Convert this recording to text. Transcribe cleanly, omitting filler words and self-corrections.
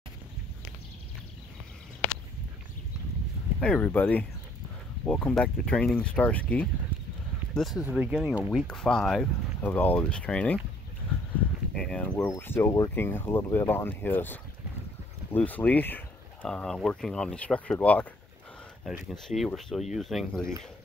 Hi everybody, welcome back to Training Starsky. This is the beginning of week 5 of all of his training, and we're still working a little bit on his loose leash, working on the structured walk. As you can see, we're still using the